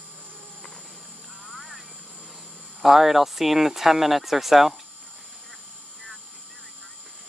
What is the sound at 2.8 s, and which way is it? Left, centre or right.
Speech, centre.